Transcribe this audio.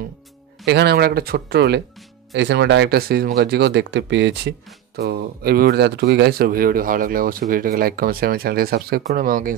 এখানে আমরা একটা ছোট্ট রোলে এই সিনেমার ডাইরেক্টর সৃজিত মুখার্জিকেও দেখতে পেয়েছি। তো এই ভিডিওটা এতটুকুই গাইস। তো ভিডিওটি ভালো লাগলে অবশ্যই ভিডিওটাকে like, comment, share, চ্যানেলটিকে সাবস্ক্রাইব করুন এবং আমাকে।